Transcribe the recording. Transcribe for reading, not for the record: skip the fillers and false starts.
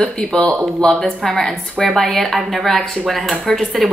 People love this primer and swear by it. I've never actually went ahead and purchased it. It